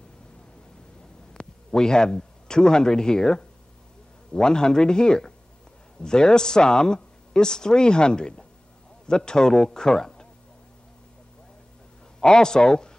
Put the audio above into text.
We have 200 here, 100 here. Their sum is 300, the total current. Also,